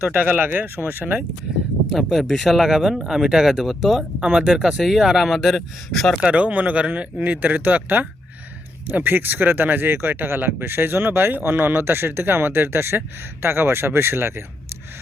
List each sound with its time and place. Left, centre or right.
0.0 s speech: right
1.9 s speech: centre
6.2 s speech: centre; by 14.4 s right